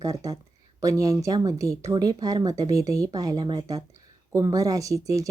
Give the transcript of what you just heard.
करतात, पण यांच्यामध्ये थोडेफार मतभेदही पाहायला मिळतात. कुंभ राशीचे.